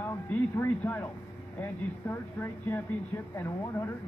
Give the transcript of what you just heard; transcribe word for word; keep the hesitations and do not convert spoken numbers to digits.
D three title. Angie's third straight championship and one hundred.